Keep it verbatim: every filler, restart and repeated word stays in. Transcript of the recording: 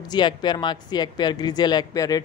জি এক পেয়ার মাক্সি, এক pair grizzle, এক পেয়ার রেড।